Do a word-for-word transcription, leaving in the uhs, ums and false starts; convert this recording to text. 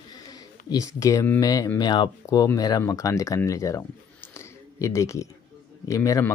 इस गेम में मैं आपको मेरा मकान दिखाने ले जा रहा हूँ। ये देखिए, ये मेरा मकान।